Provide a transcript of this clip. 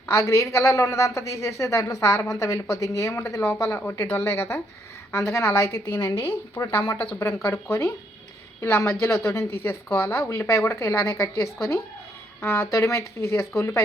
ఆ గ్రీన్ కలర్లో ఉన్నదంతా తీసేస్తే దాంట్లో సారం అంతా వెళ్ళిపోద్ది, ఇంకేముంటుంది లోపల, ఒకటి డొల్లే కదా. అందుకని అలా అయితే తినండి. ఇప్పుడు టమాటా శుభ్రంగా కడుక్కొని ఇలా మధ్యలో తొడిని తీసేసుకోవాలా. ఉల్లిపాయ కూడా ఇలానే కట్ చేసుకొని తొడిమైతే తీసేసుకో. ఉల్లిపాయ.